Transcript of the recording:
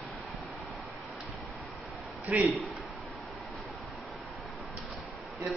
3।